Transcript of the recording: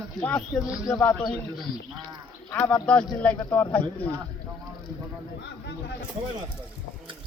5 KG Baat আবার 10 দিন লাগবে তোমার থাকতে।